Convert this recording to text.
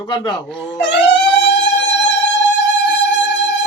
দাও।